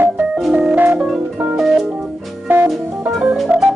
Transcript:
(no speech)